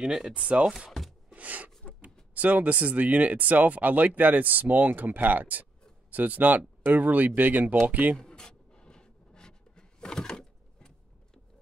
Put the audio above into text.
Unit itself. So this is the unit itself. I like that it's small and compact, so it's not overly big and bulky.